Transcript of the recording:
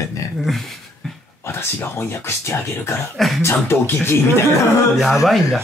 ね。私が翻訳してあげるから、ちゃんとお聞きみたいな。やばいんだ。